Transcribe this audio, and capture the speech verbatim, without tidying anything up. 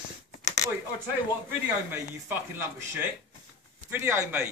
Oi, I'll tell you what, video me, you fucking lump of shit. Video me.